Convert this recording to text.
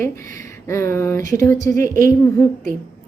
সেটা হচ্ছে যে এই মুহূর্তে।